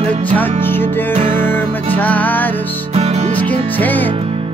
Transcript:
A touch of dermatitis, he's content.